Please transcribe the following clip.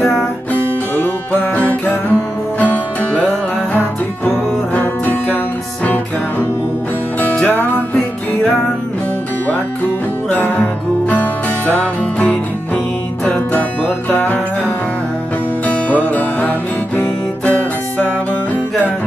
Melupakanmu, lelah hati perhatikan sikapmu. Jalan pikiranmu buatku ragu, tak mungkin ini tetap bertahan. Perlahan mimpi terasa mengganggu.